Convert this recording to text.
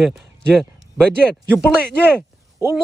Jen, Jen, you pelik je. Allah.